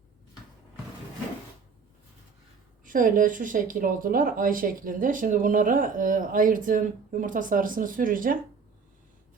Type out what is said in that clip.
Şöyle şu şekil oldular. Ay şeklinde. Şimdi bunlara ayırdığım yumurta sarısını süreceğim.